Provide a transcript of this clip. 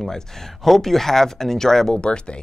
Hope you have an enjoyable birthday.